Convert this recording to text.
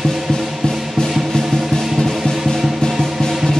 (no speech)